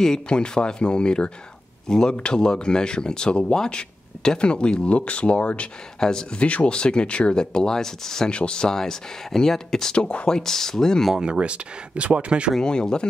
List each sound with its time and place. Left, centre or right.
0.0 s speech: centre; by 5.7 s left
5.9 s speech: centre
6.4 s speech: left; by 8.3 s centre
8.3 s speech: left
9.9 s speech: left
11.2 s speech: right
12.5 s speech: centre